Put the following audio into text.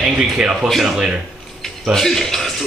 Angry Kid, I'll post it up later. But.